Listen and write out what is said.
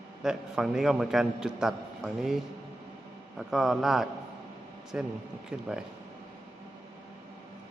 และฝั่งนี้ก็เหมือนกันจุดตัดฝั่งนี้ แล้วก็ลาก เส้นขึ้นไป